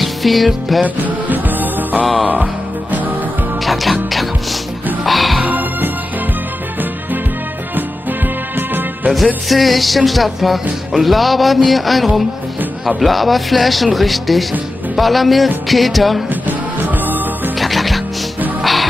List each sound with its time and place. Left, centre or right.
0.0 s music: centre
0.8 s music: right
3.6 s music: centre
5.0 s music: centre
5.5 s music: right
9.1 s music: centre
16.4 s music: right
17.6 s music: centre